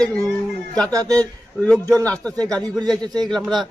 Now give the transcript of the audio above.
যাতায়াতের লোকজন আস্তে আস্তে গাড়ি ঘুরে যাইতেছে, এগুলো আমরা।